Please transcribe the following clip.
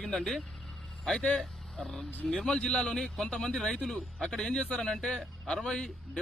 జరిగిందండి. అయితే నిర్మల్ జిల్లాలోని కొంతమంది రైతులు అక్కడ ఏం చేస్తారనంటే 60,